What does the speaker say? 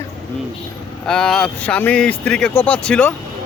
স্বামী স্ত্রীকে কোপাচ্ছিল।